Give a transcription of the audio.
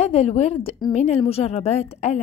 هذا الورد من المجربات.